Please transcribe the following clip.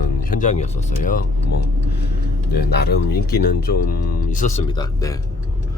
현장이었었어요. 뭐, 네, 나름 인기는 좀 있었습니다. 네.